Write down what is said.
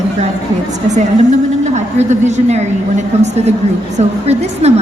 Brad Cribs? Kasi alam naman ng lahat, you're the visionary when it comes to the group. So for this naman,